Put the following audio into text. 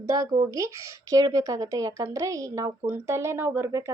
ಖುದ್ದಾಗಿ ಹೋಗಿ ಕೇಳಬೇಕಾಗತ್ತೆ. ಯಾಕಂದರೆ ಈಗ ನಾವು ಕುಂತಲ್ಲೇ ನಾವು.